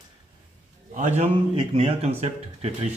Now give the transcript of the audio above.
आज हम एक नया कंसेप्ट टेट्रेशन।